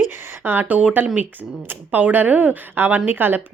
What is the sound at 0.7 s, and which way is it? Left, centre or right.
Speech, right.